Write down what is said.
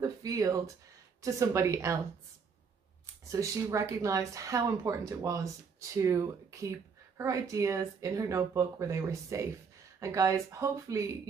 The field to somebody else. So she recognized how important it was to keep her ideas in her notebook where they were safe. And guys, hopefully